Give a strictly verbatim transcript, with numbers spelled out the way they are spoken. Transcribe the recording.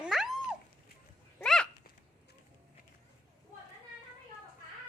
ไหม แม่